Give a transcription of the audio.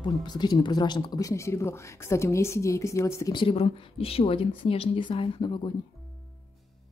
Посмотрите на прозрачном, обычное серебро. Кстати, у меня есть идейка сделать с таким серебром еще один снежный дизайн новогодний.